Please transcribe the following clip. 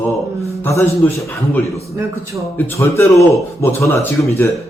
다산 신도시에 많은 걸 이뤘습니다. 네, 그쵸. 절대로 뭐 저나 지금 이제.